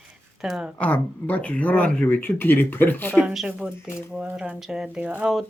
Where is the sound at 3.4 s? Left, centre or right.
Centre.